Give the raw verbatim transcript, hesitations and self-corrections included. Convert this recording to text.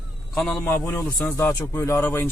Kanalıma abone olursanız daha çok böyle araba.